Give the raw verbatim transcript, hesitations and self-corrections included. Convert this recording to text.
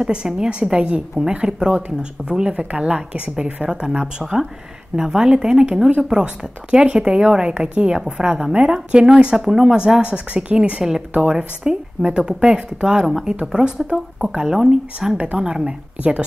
Σε μια συνταγή που μέχρι πρότινος δούλευε καλά και συμπεριφερόταν άψογα, να βάλετε ένα καινούριο πρόσθετο. Και έρχεται η ώρα η κακή η αποφράδα μέρα και ενώ η σαπουνόμαζά σας ξεκίνησε λεπτόρευστη, με το που πέφτει το άρωμα ή το πρόσθετο, κοκαλώνει σαν μπετόν αρμέ. Για το